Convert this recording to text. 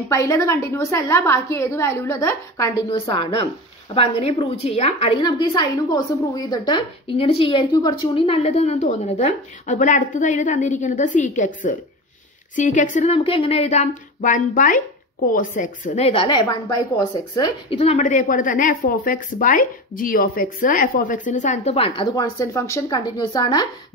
പൈലത് continuous അല്ല, ബാക്കി ഏത് വാല്യൂലും അത് കണ്ടിന്യൂസ് ആണ്. അപ്പൊ അങ്ങനെ പ്രൂവ് ചെയ്യാം. അല്ലെങ്കിൽ നമുക്ക് ഈ സൈനും കോസും പ്രൂവ് ചെയ്തിട്ട് ഇങ്ങനെ ചെയ്യായിരിക്കും കുറച്ചുകൂടി നല്ലതെന്നാണ് തോന്നുന്നത്. അതുപോലെ അടുത്തതായി തന്നിരിക്കുന്നത് sec X. Sec എക്സിന് നമുക്ക് എങ്ങനെ എഴുതാം? 1 by cos X എന്ന് എഴുതാം അല്ലെ? 1 by cos X. ഇത് നമ്മുടെ ഇതേപോലെ തന്നെ f of x by g of x. F of എക്സിന്റെ സ്ഥാനത്ത് 1, അത് constant function, continuous ആണ്.